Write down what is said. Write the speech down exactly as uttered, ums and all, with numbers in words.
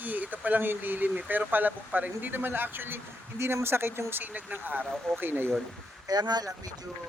Ito pa lang yung lilim eh, pero palabok pa rin. Hindi naman actually, hindi naman sakit yung sinag ng araw. Okay na yon. Kaya nga lang medyo